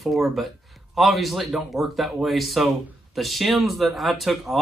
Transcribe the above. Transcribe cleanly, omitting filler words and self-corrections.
But obviously it don't work that way. So the shims that I took